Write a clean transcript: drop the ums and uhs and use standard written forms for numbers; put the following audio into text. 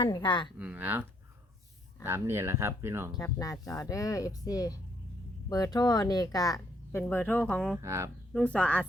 ค่ะ เอา ตามนี้แหละครับ พี่น้อง แคปหน้าจอเด้อ FC เบอร์โทรนี่ก็เป็นเบอร์โทรของ ครับ ลุงสออา